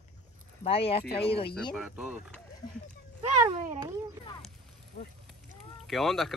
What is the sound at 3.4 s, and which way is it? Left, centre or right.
Speech, centre.